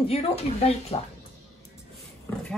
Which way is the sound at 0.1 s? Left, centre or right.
Left.